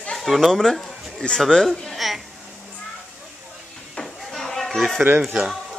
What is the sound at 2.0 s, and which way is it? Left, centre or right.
Speech, centre.